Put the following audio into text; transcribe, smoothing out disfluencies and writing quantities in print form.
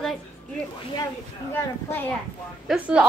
You gotta play it. This is